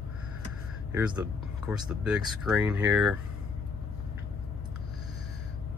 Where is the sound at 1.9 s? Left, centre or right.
Centre.